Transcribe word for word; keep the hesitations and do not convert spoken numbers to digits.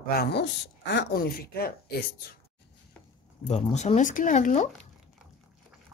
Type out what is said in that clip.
Vamos a unificar esto. Vamos a mezclarlo.